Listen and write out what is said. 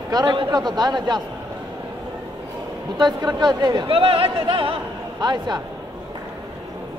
Карай куката, дай надясно. Бутай с крака левия. Ай сега.